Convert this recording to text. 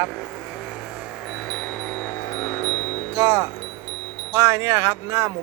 ก็ ป้ายเนี่ยครับหน้าหมู่